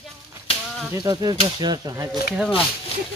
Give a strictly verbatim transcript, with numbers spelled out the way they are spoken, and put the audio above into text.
这到这个时候还不开嘛。